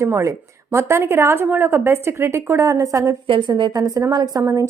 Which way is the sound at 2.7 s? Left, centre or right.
Right.